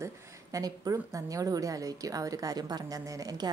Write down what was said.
ഞാൻ എപ്പോഴും നന്ദിയോടുകൂടി ആലോചിക്കും ആ ഒരു കാര്യം പറഞ്ഞു തന്നതിന്. എനിക്ക്.